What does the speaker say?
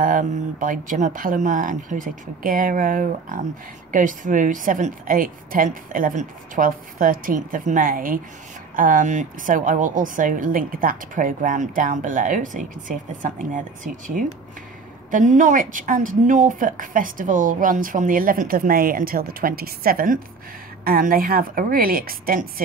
By Gemma Paloma and Jose Triguero. Goes through 7th, 8th, 10th, 11th, 12th, 13th of May. So I will also link that programme down below so you can see if there's something there that suits you. The Norwich and Norfolk Festival runs from the 11th of May until the 27th, and they have a really extensive